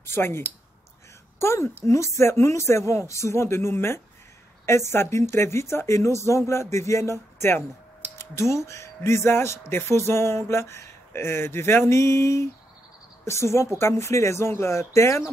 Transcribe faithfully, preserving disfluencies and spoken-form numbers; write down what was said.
Soigner. Comme nous nous, nous servons souvent de nos mains, elles s'abîment très vite et nos ongles deviennent ternes. D'où l'usage des faux ongles, euh, du vernis, souvent pour camoufler les ongles ternes.